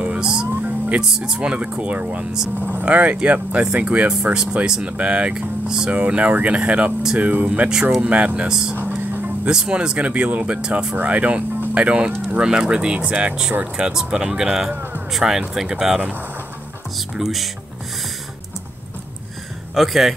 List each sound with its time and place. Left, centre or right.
0.0 s music: centre
0.6 s music: right
1.2 s speech: centre
1.6 s speech: right
4.8 s speech: right
8.5 s speech: centre
9.1 s music: right
9.5 s speech: centre
11.0 s speech: right; by 16.0 s centre
17.2 s speech: centre
19.7 s speech: centre